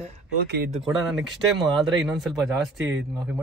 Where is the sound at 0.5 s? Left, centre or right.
Right.